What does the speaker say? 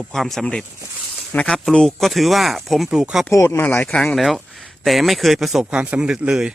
ความสำเร็จ นะครับ ปลูกก็ถือว่าผมปลูกข้าวโพดมาหลายครั้งแล้ว แต่ไม่เคยประสบความสำเร็จเลย